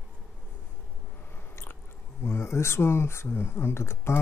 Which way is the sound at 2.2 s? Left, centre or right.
Left.